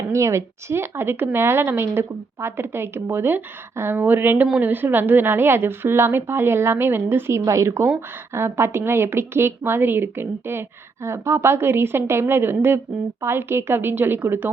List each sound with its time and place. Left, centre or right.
0.1 s a woman's voice: right